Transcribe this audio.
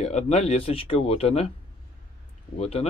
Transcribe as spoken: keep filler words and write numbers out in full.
Одна лесочка, вот она. Вот она.